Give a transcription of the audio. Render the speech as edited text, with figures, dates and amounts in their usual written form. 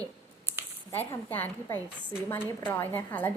ได้ทำการที่ไปซื้อมาเรียบร้อยนะคะแล้ว